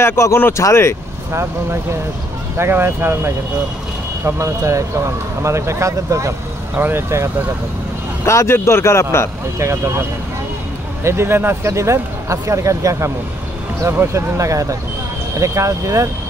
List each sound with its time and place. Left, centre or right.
0.0 s speech: left
1.3 s speech: right
4.2 s speech: right
6.7 s speech: right
8.3 s speech: left
9.6 s speech: right
11.1 s speech: right